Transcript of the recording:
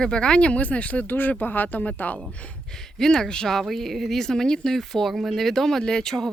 Прибирання ми знайшли дуже багато металу. Він ржавий, різноманітної форми, невідомо для чого.